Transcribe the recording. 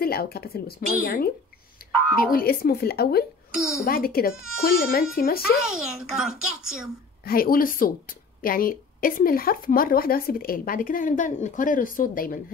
أو capital و small، يعني بيقول اسمه في الأول، وبعد كده كل ما انت ماشية هيقول الصوت، يعني اسم الحرف مرة واحدة بس بيتقال، بعد كده هنفضل نكرر الصوت دايما.